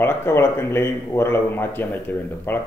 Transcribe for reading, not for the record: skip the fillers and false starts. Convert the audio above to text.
பழக்க வழக்கங்களையும் ஓரளவு மாற்றி அமைக்க வேண்டும். பழக்க.